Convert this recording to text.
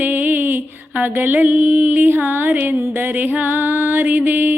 ಹಗಲಲ್ಲಿ ಹಾರೆಂದರೆ ಹಾರಿದೆ.